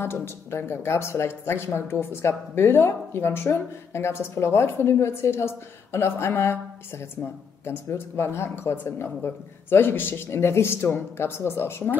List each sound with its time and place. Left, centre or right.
0.0 s speech: left
7.6 s speech: left